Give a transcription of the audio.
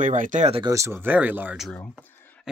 Right there that goes to a very large room.